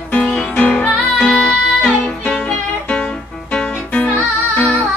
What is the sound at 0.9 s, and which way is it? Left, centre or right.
Music, centre.